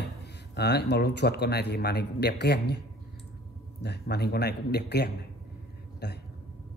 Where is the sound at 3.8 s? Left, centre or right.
Left.